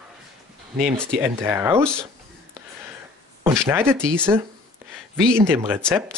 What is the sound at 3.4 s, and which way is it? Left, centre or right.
Speech, centre.